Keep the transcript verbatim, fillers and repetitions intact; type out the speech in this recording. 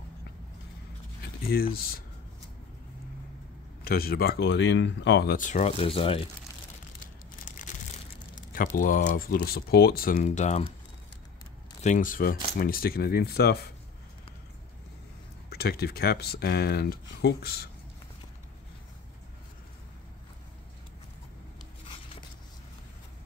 It is. Tells you to buckle it in. Oh, that's right. There's a couple of little supports and um, things for when you're sticking it in stuff. Protective caps and hooks.